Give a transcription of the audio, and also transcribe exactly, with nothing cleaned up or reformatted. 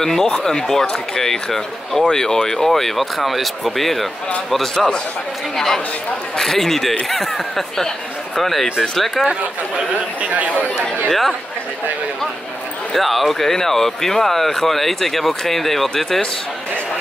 Nog een bord gekregen. Oi, oi, oi. Wat gaan we eens proberen? Wat is dat? Geen idee. Geen idee. Gewoon eten. Is het lekker? Ja? Ja, oké, nou prima. Gewoon eten. Ik heb ook geen idee wat dit is.